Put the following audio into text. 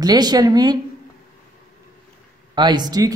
Glacial mean ice, ठीक।